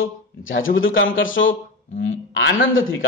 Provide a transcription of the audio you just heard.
જાજુ બધું કામ કરશો, આનંદથી.